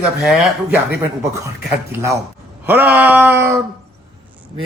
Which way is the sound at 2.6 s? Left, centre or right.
Centre.